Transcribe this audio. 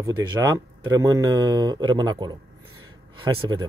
Avut deja, rămân acolo. Hai să vedem.